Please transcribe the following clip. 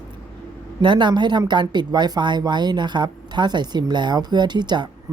แนะนำให้ทำการปิด Wi-Fi ไว้นะครับ ถ้าใส่ซิมแล้วเพื่อที่จะ